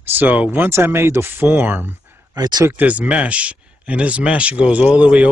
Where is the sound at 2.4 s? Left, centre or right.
Right.